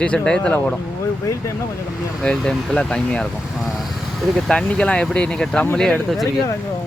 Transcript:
Season டயத்தில் ஓடும். வெயில் டைம்னா கொஞ்சம் கம்மியாக இருக்கும். வெயில் டைமத்தில் கம்மியாக இருக்கும். இதுக்கு தண்ணிக்கெல்லாம் எப்படி நீங்கள் ட்ரம்லேயே எடுத்து வச்சிருக்கீங்க? வாங்குவோம்.